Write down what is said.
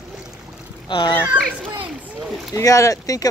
You got to think of.